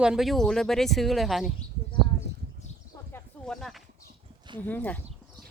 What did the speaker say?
วนไปอยู่เลยไม่ได้ซื้อเลยค่ะนี่ สดจากสวนอ่ะ อือฮึค่ะ